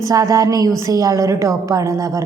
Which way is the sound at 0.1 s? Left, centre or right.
Right.